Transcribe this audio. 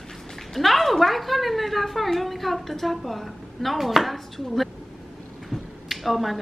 No, why cutting it that far? You only cut the top off. No, that's too little. Oh my god.